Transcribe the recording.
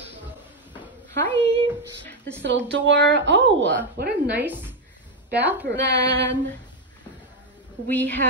Hi. This little door. Oh, what a nice bathroom. Then we have